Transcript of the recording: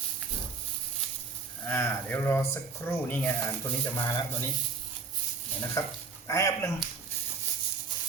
เดี๋ยวรอสักครู่นี่ไงอ่านตัวนี้จะมาแล้วตัวนี้ เดี๋ยวนะครับแป๊บหนึ่ง